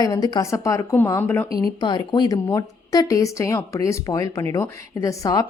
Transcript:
வந்து கசப்பாக இருக்கும், மாம்பழம் இனிப்பாக இருக்கும். இது மொத்த டேஸ்ட்டையும் அப்படியே ஸ்பாயில் பண்ணிடும். இதை சாப்பிட்டு.